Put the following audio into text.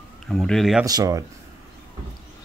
And we'll do the other side.